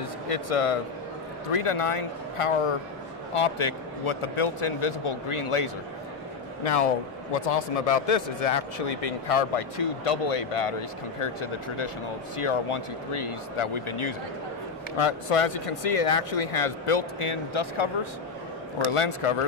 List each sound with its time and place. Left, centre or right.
0.3 s a man's voice: left
6.6 s a man's voice: left
18.9 s a man's voice: left